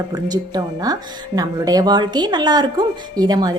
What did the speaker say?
புரிஞ்சுக்கிட்டோம்னா நம்மளுடைய வாழ்க்கையும் நல்லா இருக்கும். இதை மாதிரி.